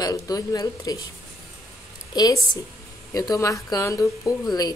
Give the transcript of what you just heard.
Número 2, número 3. Esse eu tô marcando por letra.